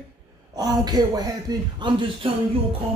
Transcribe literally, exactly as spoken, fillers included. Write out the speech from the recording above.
I don't care what happened. I'm just telling you, don't call.